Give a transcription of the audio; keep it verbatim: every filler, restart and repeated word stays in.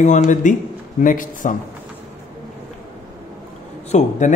On with the next sum. So the